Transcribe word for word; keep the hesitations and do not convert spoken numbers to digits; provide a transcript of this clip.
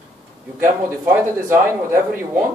You can modify the design whatever you want.